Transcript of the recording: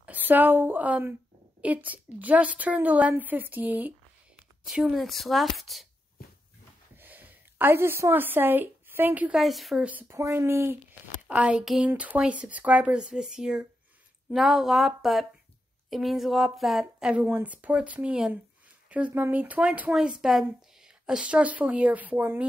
So, it just turned 11:58, 2 minutes left. I just want to say thank you guys for supporting me. I gained 20 subscribers this year. Not a lot, but it means a lot that everyone supports me and cares about me. 2020 has been a stressful year for me.